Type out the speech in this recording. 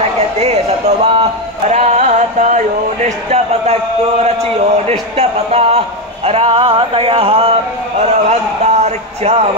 ते सतो वा अरातयो निष्टपतक्तो रचियो निष्टपता अरातयः परवन्तारिक्ष्याम।